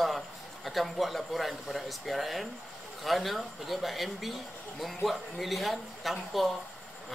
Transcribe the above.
Akan buat laporan kepada SPRM kerana pejabat MB membuat pemilihan tanpa.